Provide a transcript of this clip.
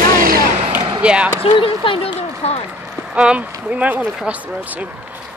Yeah. So we're gonna find a little pond. We might want to cross the road soon.